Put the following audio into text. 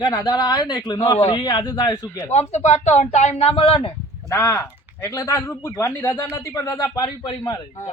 ઘણા દાડા આવ્યો ને એટલે નોકરી આજે જ આવ્યો છું ઘેર. આમ તો પાછો ટાઈમ ના મળે ને. ના, એટલે તો આજ બુધવારની રજા નથી, પણ રજા પાડવી પડી મારે.